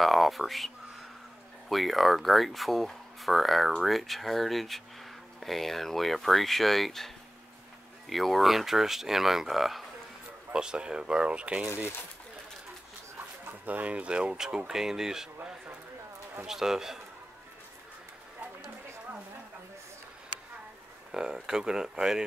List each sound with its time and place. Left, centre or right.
0.0 s speech: centre
1.7 s speech: centre
8.1 s speech: centre
10.5 s speech: centre
13.5 s speech: right; by 15.2 s centre
16.4 s speech: centre
21.1 s speech: centre